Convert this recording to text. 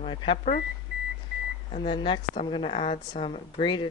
My pepper, and then next I'm going to add some grated